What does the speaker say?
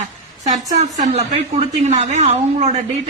Search ஆப்ஷன்ல போய் கொடுத்தீங்கன்னாவே அவங்களோட டீடைல்.